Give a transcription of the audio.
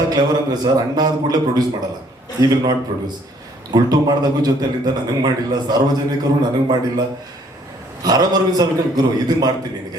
Clever ಅಂದ್ರೆ sir, ಅಣ್ಣ ಆದ ಕೂಡಲೇ ಪ್ರೊಡ್ಯೂಸ್ ಮಾಡಲ್ಲ. He will not produce. Gultoo ಮಾಡಿದಾಗೂ ಜೊತೆಲಿದ್ದ, ನನಗೆ ಮಾಡಿಲ್ಲ. ಸಾರ್ವಜನಿಕರು ನನಗೆ ಮಾಡಿಲ್ಲ. ಆರಾಮ್ ಅರವಿಂದ್ ಸರ್, ಗುರು, ಇದು ಮಾಡ್ತೀನಿ ನಿನಗೆ.